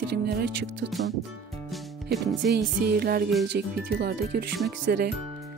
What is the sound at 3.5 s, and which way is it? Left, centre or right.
Speech, right.